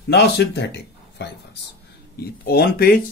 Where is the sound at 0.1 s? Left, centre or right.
Left.